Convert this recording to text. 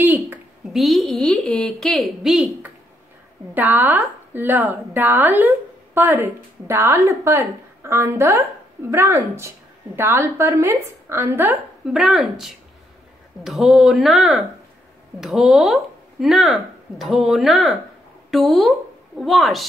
Beak, BEAK, beak. डाल, डाल पर, डाल पर, on the branch. डाल पर means on the branch. धोना, धोना, धोना, to wash.